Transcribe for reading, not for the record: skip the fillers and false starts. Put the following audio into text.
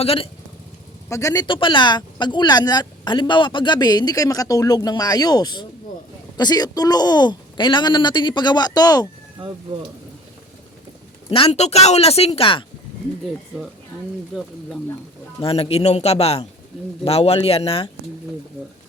Pag ganito pala, pag ulan, halimbawa pag gabi, hindi kayo makatulog ng maayos. Opo. Kasi tulo oh. Kailangan na natin ipagawa to. Opo. Nanto ka o lasing ka? Hindi po. Antok lang ako. Na nag-inom ka ba? Hindi. Bawal yan ha. Hindi po.